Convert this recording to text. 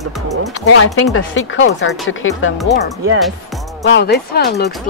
The pool. Well, I think the thick coats are to keep them warm. Yes. Wow, this one looks